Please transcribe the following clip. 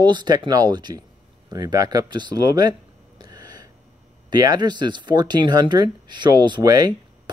Shoals Technology. Let me back up just a little bit. The address is 1400 Shoals Way,